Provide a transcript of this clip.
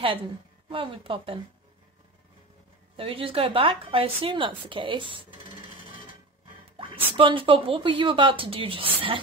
Heading? Where are we popping? So we just go back? I assume that's the case. SpongeBob, what were you about to do just then?